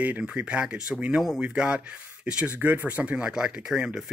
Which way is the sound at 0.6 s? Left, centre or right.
Centre.